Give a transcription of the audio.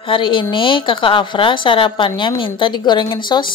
Hari ini kakak Afra sarapannya minta digorengin sosis.